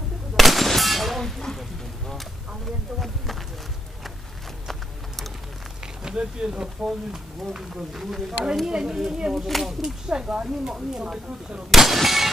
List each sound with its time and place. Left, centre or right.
0.4 s gunshot: centre
1.6 s speech: centre
4.6 s a sound: centre
6.0 s speech: right
8.6 s speech: centre
11.7 s speech: centre